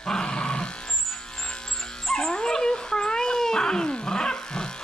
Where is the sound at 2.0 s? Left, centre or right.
Centre.